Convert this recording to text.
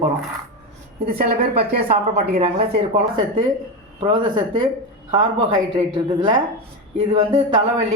போகிறோம். இது சில பேர் பச்சையாக சாப்பிட மாட்டேங்கிறாங்களா. சரி, குழம்பு சத்து, புரத சத்து, கார்போஹைட்ரேட் இருக்குதுல. இது வந்து தலைவலி.